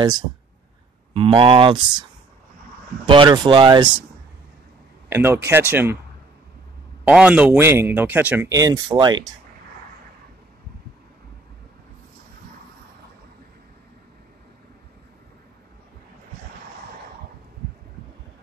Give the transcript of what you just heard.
Moths, butterflies, and they'll catch them on the wing. They'll catch them in flight.